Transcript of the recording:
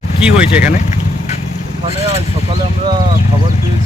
কি হয়েছে এখানে? এখানে আজ সকালে আমরা খবর পেয়েছি।